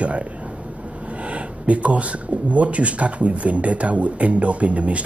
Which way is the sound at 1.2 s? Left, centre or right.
Right.